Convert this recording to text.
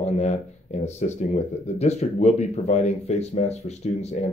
On that and assisting with it. The district will be providing face masks for students and